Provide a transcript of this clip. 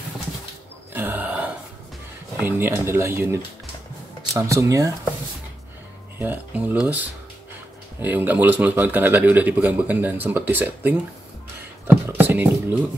Ini adalah unit Samsungnya ya, mulus. Ya, nggak mulus-mulus banget karena tadi udah dipegang-pegang dan sempat disetting. Kita taruh sini dulu.